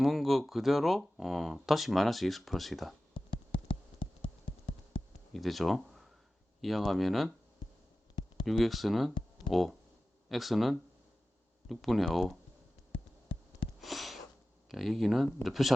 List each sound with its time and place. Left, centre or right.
0.0 s speech: centre
3.2 s a sound: left
5.3 s speech: centre
8.4 s speech: centre
13.8 s a sound: centre
14.7 s speech: centre